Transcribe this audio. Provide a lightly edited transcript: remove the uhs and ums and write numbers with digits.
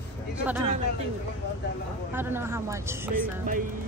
But I don't know how much. So.